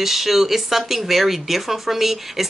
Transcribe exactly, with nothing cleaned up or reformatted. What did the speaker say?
This shoe is something very different for me. It's